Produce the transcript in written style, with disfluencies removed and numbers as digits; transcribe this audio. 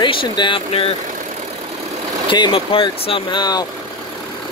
Dampener came apart somehow.